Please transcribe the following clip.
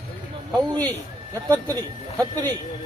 26, 31, 36.